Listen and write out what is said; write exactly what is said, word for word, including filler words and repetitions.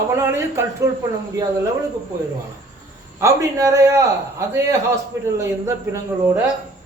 அவனாலேயே control பண்ண முடியாத லெவலுக்கு போயிடுவான். அப்படி நிறையா அதே ஹாஸ்பிட்டலில் இருந்த பிணங்களோட.